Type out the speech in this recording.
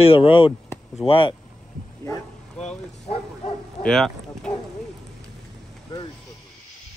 The road is wet. Yeah. Well, it's slippery. Yeah. Very slippery.